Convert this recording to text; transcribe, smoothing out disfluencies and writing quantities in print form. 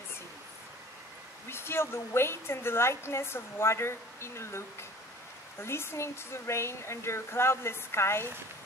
We feel the weight and the lightness of water in a look, listening to the rain under a cloudless sky.